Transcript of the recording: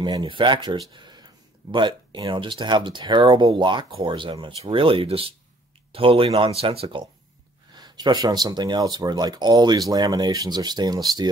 Manufacturers. But, you know, just to have the terrible lock cores in them, it's really just totally nonsensical. Especially on something else where, like, all these laminations are stainless steel.